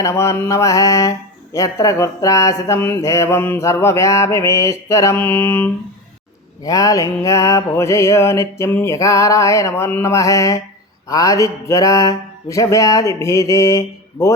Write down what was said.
నమో నమః. యత్ర కుత్రాసితం దేవం సర్వవ్యాపిమీశ్వరం. యా లింగా పూజయో నిత్యం యకారాయ నమో నమః. ఆదిజ్వర విషవ్యాధి భీతి.